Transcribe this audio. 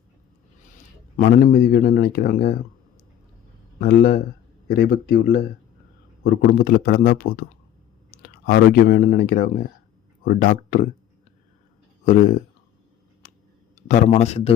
மன நிம்மதி வேணும்னு நினைக்கிறவங்க நல்ல இறைபக்தி உள்ள ஒரு குடும்பத்தில் பிறந்தால் போதும். ஆரோக்கியம் வேணும்னு நினைக்கிறவங்க ஒரு டாக்டரு, ஒரு தரமான சித்த.